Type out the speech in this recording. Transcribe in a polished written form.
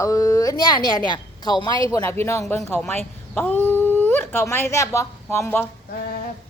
เนี่ย ข้าวใหม่พุ้นน่ะพี่น้อง เบิ่งข้าวใหม่ ปื๊ด ข้าวใหม่แซ่บบ่ หอมบ่ แซ่บ